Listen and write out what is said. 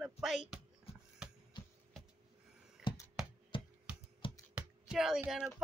A bite. Charlie got a